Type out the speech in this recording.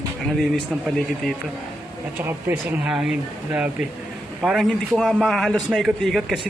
Ang linis ng paligid dito. At saka fresh ang hangin. Grabe. Parang hindi ko nga mahalos maikot-ikot kasi.